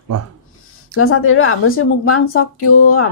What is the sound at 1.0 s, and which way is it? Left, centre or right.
A woman's voice, left.